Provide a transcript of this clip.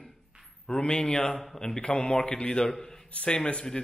Romania and become a market leader, same as we did.